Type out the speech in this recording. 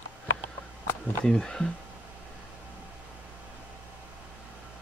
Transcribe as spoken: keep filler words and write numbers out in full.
We'll do.